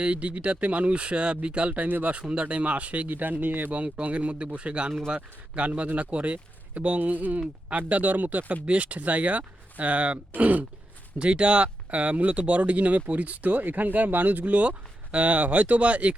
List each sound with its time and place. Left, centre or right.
0.0 s speech: right
1.7 s speech: right
2.3 s speech: right
3.1 s speech: right
4.0 s speech: right
7.0 s speech: right
8.6 s speech: right
11.2 s speech: right